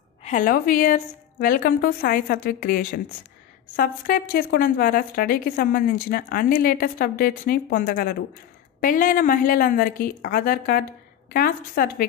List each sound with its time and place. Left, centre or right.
0.2 s a woman's voice: left